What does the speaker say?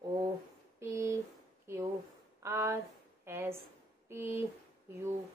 O P Q R S T U.